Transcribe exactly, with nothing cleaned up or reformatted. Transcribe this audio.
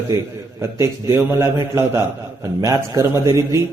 होते. प्रत्यक्ष देव मला भेटला होता, पण मॅच कर्मदरिद्री.